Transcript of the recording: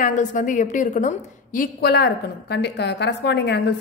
Angles வந்து எப்படி இருக்கணும்? ஈக்குவலாக இருக்கணும். Corresponding angles.